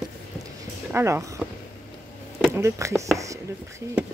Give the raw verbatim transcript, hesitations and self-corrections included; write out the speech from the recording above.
Alors, le prix, le prix.